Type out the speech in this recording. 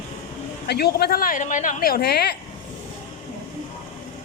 อายุก็ไม่เท่าไหร่ทำไมหนังเหนียวแท้